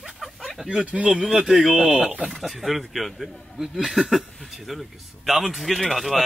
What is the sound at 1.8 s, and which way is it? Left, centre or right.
Speech, right.